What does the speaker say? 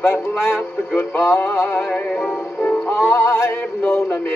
That last goodbye. I've known a